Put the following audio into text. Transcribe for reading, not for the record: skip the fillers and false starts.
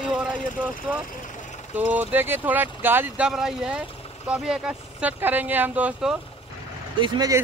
हो रही है दोस्तों। तो देखिए थोड़ा गाड़ी दब रही है, तो अभी एक सेट करेंगे हम दोस्तों। तो इसमें जैसे।